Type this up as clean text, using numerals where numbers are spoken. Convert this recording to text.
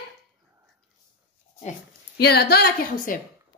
إيه. يلا دورك يا حسام.